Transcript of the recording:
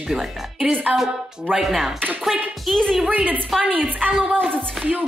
Be like that. It is out right now. It's a quick, easy read. It's funny, it's LOLs, it's feel